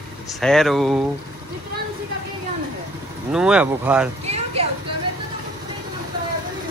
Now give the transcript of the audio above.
सैरू। नु है बुखार।